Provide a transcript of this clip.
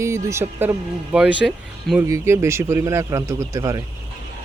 2 সপ্তাহের বয়সে মুরগিকে বেশি পরিমাণে আক্রান্ত করতে পারে।